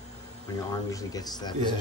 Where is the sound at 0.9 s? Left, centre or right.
Centre.